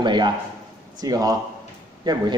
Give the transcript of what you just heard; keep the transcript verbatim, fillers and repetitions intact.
味㗎？知㗎嗬？因為煤氣。